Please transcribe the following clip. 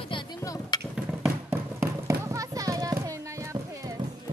Adim lo. कहाँ से आया है नया फेस?